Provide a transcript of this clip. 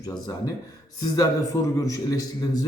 Yani. Sizler de soru, görüş, eleştirilerinizi